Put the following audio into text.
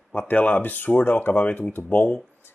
Uma tela absurda, um acabamento muito bom.